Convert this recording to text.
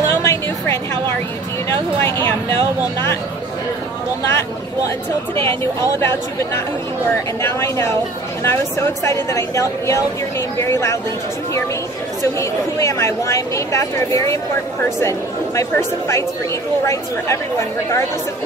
Hello, my new friend. How are you? Do you know who I am? No, well, until today I knew all about you, but not who you were, and now I know. And I was so excited that I yelled your name very loudly. Did you hear me? So who am I? Well, I am named after a very important person. My person fights for equal rights for everyone, regardless of